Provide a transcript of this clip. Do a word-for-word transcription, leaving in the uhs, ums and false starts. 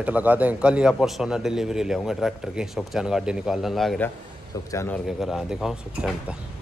लगा देंगे कल या परसों ना डिलीवरी ले आऊँगा ट्रैक्टर की। सुखचैन गाड़ी निकालने लग रहा, सुखचैन और क्या कर रहा दिखाऊँ सुखचैन।